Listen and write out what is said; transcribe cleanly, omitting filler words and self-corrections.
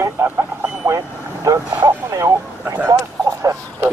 À Maxime Way de Fortuneo Vital Concept.